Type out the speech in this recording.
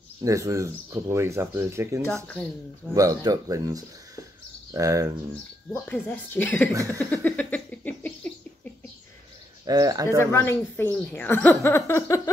This was a couple of weeks after the chickens. Ducklings. Well, ducklings. What possessed you? There's a running theme here.